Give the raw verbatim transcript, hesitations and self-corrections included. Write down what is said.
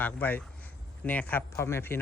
ากไว้ แน่ครับพ่อแม่พี่